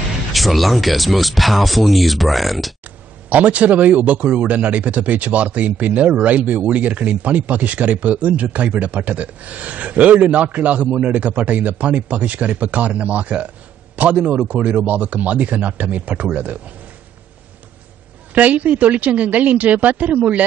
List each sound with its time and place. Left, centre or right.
0.3 s speech: centre
3.3 s a man's voice: right
18.3 s a woman's voice: right